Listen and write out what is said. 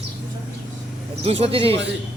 230।